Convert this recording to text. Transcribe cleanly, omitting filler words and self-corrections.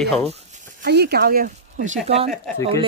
好。阿姨教嘅紅薯乾，自己。